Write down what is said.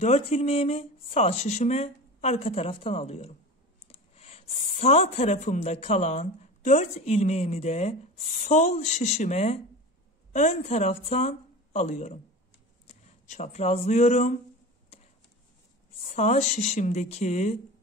4 ilmeğimi sağ şişime arka taraftan alıyorum. Sağ tarafımda kalan 4 ilmeğimi de sol şişime ön taraftan alıyorum. Çaprazlıyorum. Sağ şişimdeki